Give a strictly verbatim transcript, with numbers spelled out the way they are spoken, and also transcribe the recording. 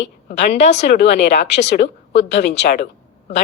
భండాసురుడు అనే రాక్షసుడు ఉద్భవించాడు.